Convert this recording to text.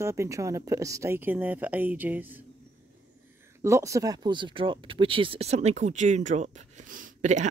I've been trying to put a stake in there for ages. Lots of apples have dropped, which is something called June drop, but it